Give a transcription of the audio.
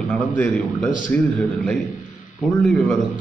நடந்தேறியுள்ள சீர்கேடுகளை புள்ளி விவரத்தோடு.